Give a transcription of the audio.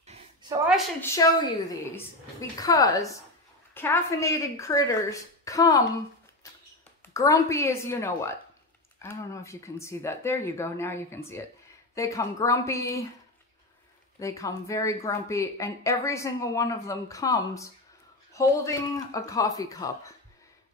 So I should show you these because caffeinated critters come grumpy as you know what. I don't know if you can see that. There you go. Now you can see it. They come grumpy. They come very grumpy, and every single one of them comes holding a coffee cup.